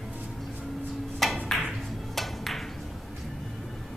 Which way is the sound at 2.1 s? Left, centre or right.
Centre.